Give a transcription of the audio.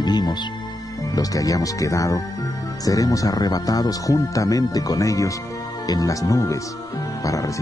Vivimos, los que hayamos quedado, seremos arrebatados juntamente con ellos en las nubes para recibir.